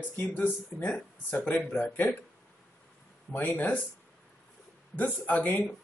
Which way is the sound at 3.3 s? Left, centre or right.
Left.